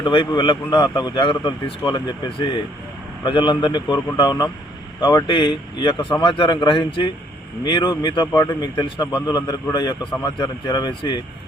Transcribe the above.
వైపు వెళ్లకుండా తగు జాగ్రత్తలు తీసుకోవాలని చెప్పేసి ప్రజలందరినీ కోరుకుంటా ఉన్నాం. కాబట్టి ఈ యొక్క సమాచారం గ్రహించి మీరు మీతో పాటు మీకు తెలిసిన బంధువులందరికీ కూడా ఈ యొక్క సమాచారం చేరవేసి.